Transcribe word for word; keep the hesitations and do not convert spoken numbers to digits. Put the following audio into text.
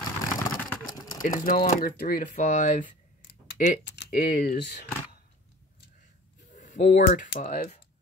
It is no longer three to five. It is four to five.